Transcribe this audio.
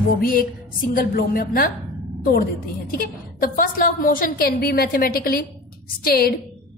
वो भी एक सिंगल ब्लो में अपना तोड़ देते हैं, ठीक है। The first law of motion can be mathematically stated.